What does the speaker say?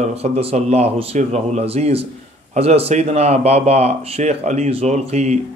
क़द्दसल्लाहु सिर्रहुल अज़ीज़ हज़रत सैयदना बाबा शेख अली ज़ौलक़ी।